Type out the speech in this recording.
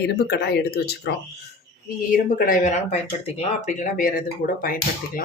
இரும்பு கடாய் எடுத்து வச்சுக்கிறோம். நீங்கள் இரும்பு கடாய் வேணாலும் பயன்படுத்திக்கலாம், அப்படி இல்லைன்னா வேறு எதுவும் கூட பயன்படுத்திக்கலாம்.